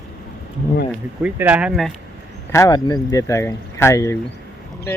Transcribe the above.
કુતરા હે ને ખાવા જ નથી દેતા કઈ ખાય એવું.